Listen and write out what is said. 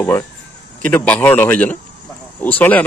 কিন্তু বাঁহৰ নহয় জানো? ওচৰলৈ।